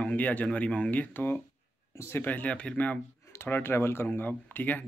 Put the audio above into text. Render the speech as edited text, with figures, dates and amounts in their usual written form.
होंगी या जनवरी में होंगी, तो उससे पहले या फिर मैं अब थोड़ा ट्रैवल करूँगा अब, ठीक है।